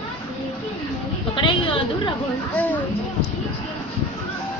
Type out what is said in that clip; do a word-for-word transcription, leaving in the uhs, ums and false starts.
પકડાઈ ગયો, દૂર રાખો.